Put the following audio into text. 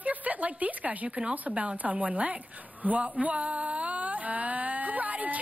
If you're fit like these guys, you can also balance on one leg. What? Karate.